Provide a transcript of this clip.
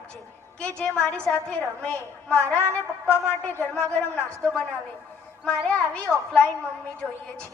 છે કે જે મારી સાથે રમે, મારા અને પપ્પા માટે ગરમા ગરમ નાસ્તો બનાવે. મારે આવી ઓફલાઈન મમ્મી જોઈએ છે.